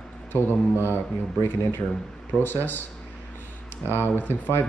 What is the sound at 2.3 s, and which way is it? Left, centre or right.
Speech, centre.